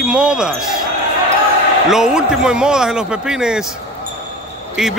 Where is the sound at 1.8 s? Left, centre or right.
Centre.